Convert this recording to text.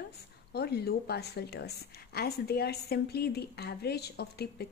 Or low pass filters, as they are simply the average of the